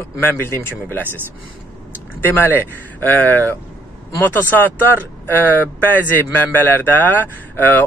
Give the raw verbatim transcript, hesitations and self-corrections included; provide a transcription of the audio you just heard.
Mən bildiyim kimi biləsiniz. Deməli, e, motosaatlar e, bəzi mənbələrdə e,